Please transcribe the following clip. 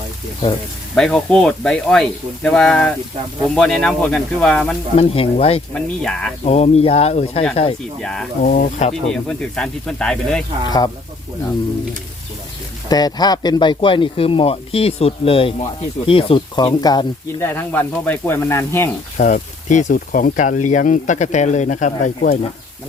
ครับ ใบข้าวโพดใบอ้อย แต่ว่าผมบ่แนะนำพวกนั้นคือว่ามัน มันแห้งไว้ มันมียา โอ้มียาเออใช่ใช่ ผมอยากฉีดยา โอ้ครับผม ที่นี่เพิ่นถือสารพิษเพิ่นตายไปเลย ครับแต่ถ้าเป็นใบกล้วยนี่คือเหมาะที่สุดเลย เหมาะที่สุด ที่สุดของการ กินได้ทั้งวันเพราะใบกล้วยมันนานแห้ง ครับที่สุดของการเลี้ยงตั๊กแตนเลยนะครับ ใบกล้วยเนี่ย มัน